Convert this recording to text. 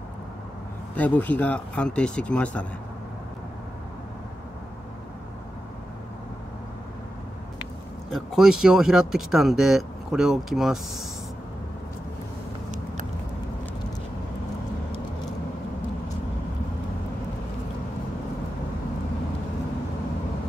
だいぶ火が安定してきましたね。小石を拾ってきたんで、これを置きます。